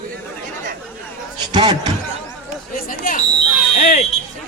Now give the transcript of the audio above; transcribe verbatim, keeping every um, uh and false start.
Start.